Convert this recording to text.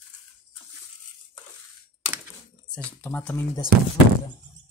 Se a tomar também me desse uma ajuda.